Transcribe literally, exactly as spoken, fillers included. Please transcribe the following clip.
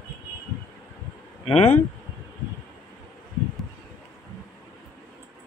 হ্যাঁ।